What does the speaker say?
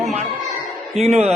ಈಗ ನೀವು.